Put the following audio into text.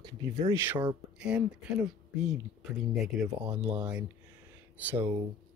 Can be very sharp and kind of be pretty negative online. So.